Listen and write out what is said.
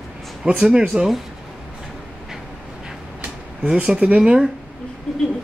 What's in there, Zoe? Is there something in there?